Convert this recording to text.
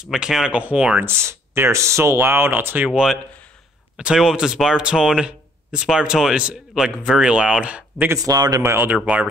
Mechanical horns. They are so loud. I'll tell you what. With this Vibratone is like very loud. I think it's louder than my other